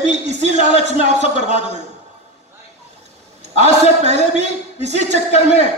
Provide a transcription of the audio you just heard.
भी इसी लालच में आप सब बर्बाद हुए हो। आज से पहले भी इसी चक्कर में।